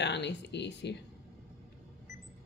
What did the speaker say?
Down is easier.